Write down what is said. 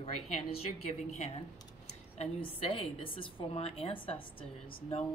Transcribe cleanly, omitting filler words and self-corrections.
Your right hand is your giving hand. And you say, this is for my ancestors, known